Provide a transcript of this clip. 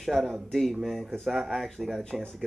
Shout out D, man, because I actually got a chance to get